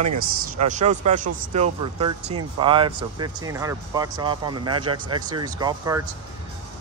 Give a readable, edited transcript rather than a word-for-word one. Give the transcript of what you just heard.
Running a show special still for $13,500, so 1,500 bucks off on the Madjax X-Series golf carts.